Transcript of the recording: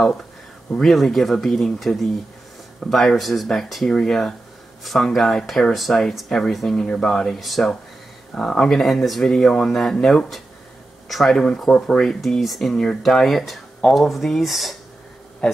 Help really give a beating to the viruses, bacteria, fungi, parasites, everything in your body. So I'm going to end this video on that note. Try to incorporate these in your diet, all of these, as